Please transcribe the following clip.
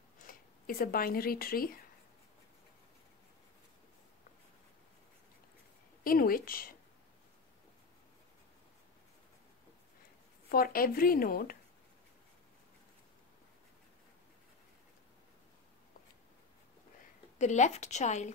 Is a binary tree in which for every node the left child